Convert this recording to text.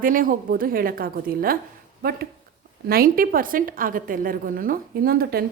ಹೋಗ್ಬೋದು, ಹೇಳೋಕ್ಕಾಗೋದಿಲ್ಲ. ಬಟ್ 90% ಆಗುತ್ತೆ ಎಲ್ಲರಿಗೂ. ಇನ್ನೊಂದು 10.